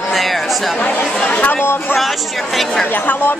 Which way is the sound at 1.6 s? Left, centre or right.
Left.